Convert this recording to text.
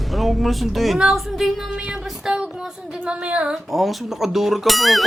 Ano, huwag mo na sunduin? Huwag mo na ako sunduin mamaya. Basta huwag mo ako sunduin mamaya, ah. Ah, mas nakadura ka pa.